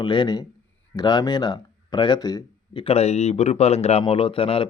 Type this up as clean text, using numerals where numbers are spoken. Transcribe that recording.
లేని గ్రామీణ ప్రగతి ఇక్కడ ఈ బుర్రిపాలెం గ్రామంలో తెనాలి.